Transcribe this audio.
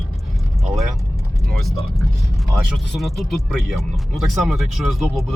Але ну ось так. А що стосовно тут, тут приємно. Ну так само, якщо я з Добло буду.